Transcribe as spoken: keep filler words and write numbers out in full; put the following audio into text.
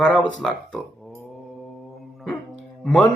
करावंच लागतं. मन.